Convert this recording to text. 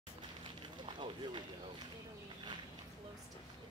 Oh, here we go. Italy, close to here.